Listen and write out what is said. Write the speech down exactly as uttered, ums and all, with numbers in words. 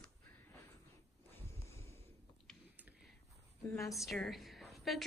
Master bedroom.